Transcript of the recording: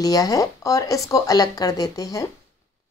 लिया है और इसको अलग कर देते हैं।